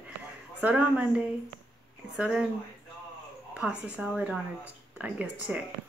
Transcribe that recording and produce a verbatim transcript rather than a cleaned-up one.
Soda on Monday, and soda and pasta salad on, a, I guess, today.